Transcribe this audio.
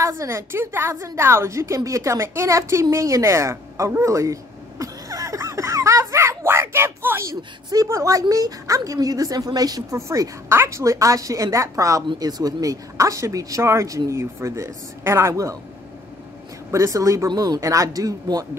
And $2,000, you can become an NFT millionaire. Oh, really? How's that working for you? See, but like me, I'm giving you this information for free. Actually, I should, and that problem is with me. I should be charging you for this, and I will. But it's a Libra moon, and I do want